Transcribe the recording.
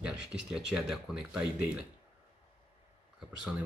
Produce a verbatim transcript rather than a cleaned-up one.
Iar și chestia aceea de a conecta ideile. Ca persoană.